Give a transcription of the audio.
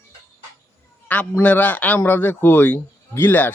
আপনারা আমরা যে কই গিলাস।